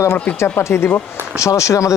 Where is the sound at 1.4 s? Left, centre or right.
Left.